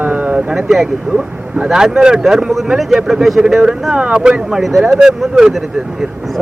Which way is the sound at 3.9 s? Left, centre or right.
Right.